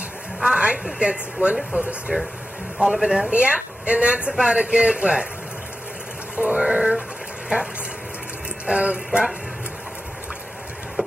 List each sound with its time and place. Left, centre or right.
0.4 s a man's voice: centre
2.8 s a man's voice: centre
3.3 s a woman's voice: right
6.3 s speech: right
8.6 s a woman's voice: right
11.0 s a sound: right